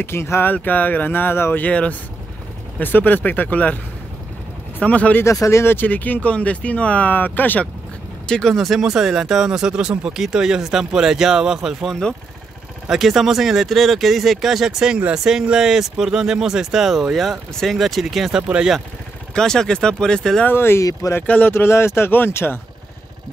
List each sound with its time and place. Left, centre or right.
0.0 s speech: left
0.5 s speech: left
1.6 s speech: left
2.8 s speech: left
5.2 s speech: left
5.7 s speech: left
8.3 s speech: centre
12.9 s speech: centre
18.3 s speech: centre
19.3 s speech: centre
20.4 s speech: left
22.1 s speech: left